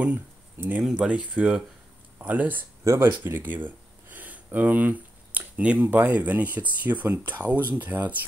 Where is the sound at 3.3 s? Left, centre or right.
Right.